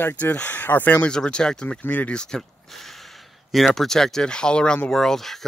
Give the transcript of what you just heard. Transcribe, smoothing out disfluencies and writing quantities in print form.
Protected, our families are protected, and the communities, you know, protected all around the world.